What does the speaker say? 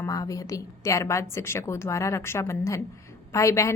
આવી હતી. ત્યારબાદ શિક્ષકો દ્વારા રક્ષાબંધન ભાઈ બહેન.